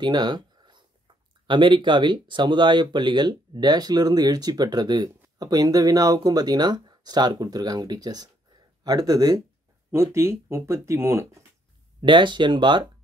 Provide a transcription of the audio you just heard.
பார்த்தீங்கன்னா அமெரிக்காவில் சமுதாய பள்ளிகள் டேஷிலிருந்து எழுச்சி பெற்றது. அப்போ இந்த வினாவுக்கும் பார்த்தீங்கன்னா ஸ்டார் கொடுத்துருக்காங்க டீச்சர்ஸ். அடுத்தது 133 டேஷ் என்பார்.